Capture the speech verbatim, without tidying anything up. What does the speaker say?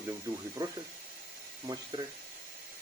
В другий профіль Матч три.